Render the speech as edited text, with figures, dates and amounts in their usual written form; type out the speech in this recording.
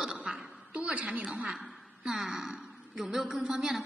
的话，多个产品的话，那有没有更方便的？